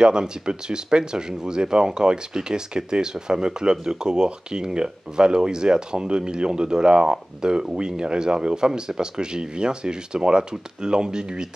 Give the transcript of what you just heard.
Garde un petit peu de suspense, je ne vous ai pas encore expliqué ce qu'était ce fameux club de coworking valorisé à 32 millions de dollars de Wing réservé aux femmes, c'est parce que j'y viens, c'est justement là toute l'ambiguïté.